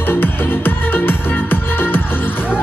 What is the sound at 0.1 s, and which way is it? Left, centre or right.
Music, left.